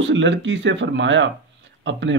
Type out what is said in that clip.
उस लड़की से फरमाया, अपने।